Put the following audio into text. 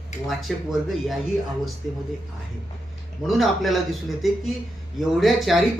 वाचक वर्ग याही अवस्थेमध्ये आहे. म्हणून आपल्याला दिसून येते की एवढ्या चारी.